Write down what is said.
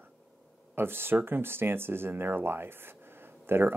of circumstances in their life that are